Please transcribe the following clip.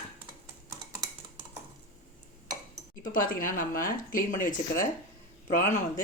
இப்போ பார்த்திங்கன்னா நம்ம க்ளீன் பண்ணி வச்சுருக்கிற ப்ரானை வந்து